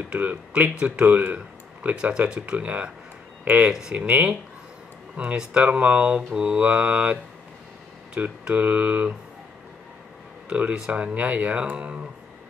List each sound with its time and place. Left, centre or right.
0.1 s speech: right
10.5 s speech: centre